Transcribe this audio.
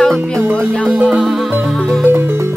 Pie wo jango.